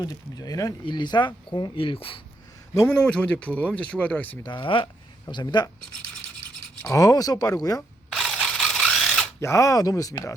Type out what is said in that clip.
제품이죠. 얘는 124019. 너무너무 좋은 제품 이제 추가하도록 하겠습니다. 감사합니다. 어우, 쏘 빠르고요. 야, 너무 좋습니다.